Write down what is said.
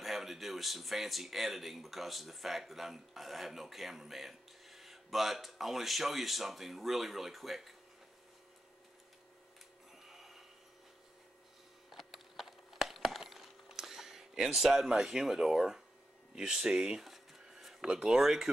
Having to do with some fancy editing because of the fact that I have no cameraman. But I want to show you something really, really quick. Inside my humidor, you see La Gloria.